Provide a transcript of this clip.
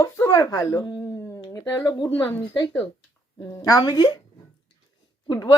সবসময় ভালো। এটা হলো গুড মাম্মি, তাই তো? আমি কি গুড?